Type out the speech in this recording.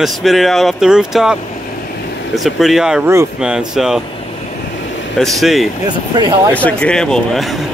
Spit it out off the rooftop. It's a pretty high roof, man, so let's see. It's a pretty high. It's a gamble, man.